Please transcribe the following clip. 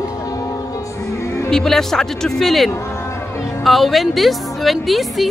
People have started to fill in. When these